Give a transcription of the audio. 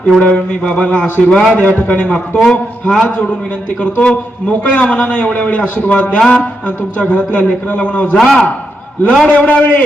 एवढ्या वेळ मी बाबाला आशीर्वाद या ठिकाणी मागतो, हात जोडून विनंती करतो, मोकळ्या मनानं एवढ्या वेळी आशीर्वाद द्या आणि तुमच्या घरातल्या लेकराला म्हणाव, जा लढ एवढ्या वेळी.